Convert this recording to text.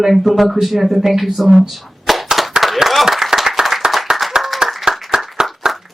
ನಂಗೆ ತುಂಬಾ ಖುಷಿ ಆಯ್ತು. Thank you so much.